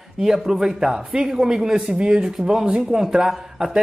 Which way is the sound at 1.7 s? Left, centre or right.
Right.